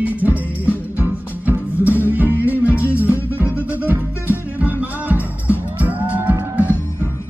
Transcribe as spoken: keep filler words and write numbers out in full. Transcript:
Details, the images vivid in my mind.